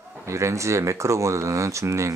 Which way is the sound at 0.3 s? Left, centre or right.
Right.